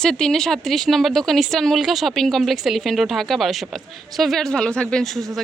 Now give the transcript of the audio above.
337 নম্বর দোকান, Eastern Mallika shopping complex, Elephant Road, Dhaka 1205। So viewers, ভালো থাকবেন, সুস্থ থাকবেন।